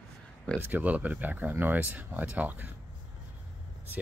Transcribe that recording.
Wait, let's get a little bit of background noise while I talk. See